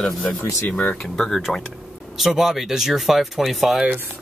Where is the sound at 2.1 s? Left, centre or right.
Centre.